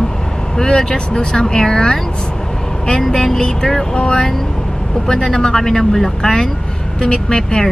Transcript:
We will just do some errands. And then later on, pupunta naman kami ng Bulacan to meet my parents.